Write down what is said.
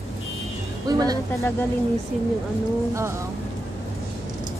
Uy, wala. Kailangan talaga linisin yung ano. Oo.